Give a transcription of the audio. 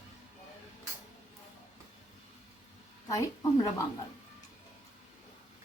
তাই আমরা বাঙাল।